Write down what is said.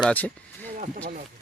আছে।